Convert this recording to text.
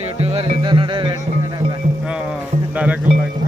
ᱤᱭᱩᱴᱩᱵᱟᱨ ᱡᱚᱛᱚ ᱱᱚᱰᱮ ᱢᱮᱱᱟᱜ ᱠᱚᱣᱟ᱾ ᱦᱚᱸ, ᱰᱟᱭᱨᱮᱠᱴ ᱞᱟᱭᱤᱵᱷ᱾